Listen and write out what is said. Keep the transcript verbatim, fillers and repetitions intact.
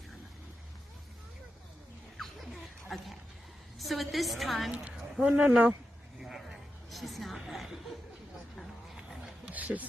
Okay. So at this time, Oh, no, no. She's not ready. She's